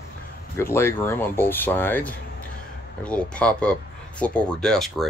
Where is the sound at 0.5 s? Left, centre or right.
Centre.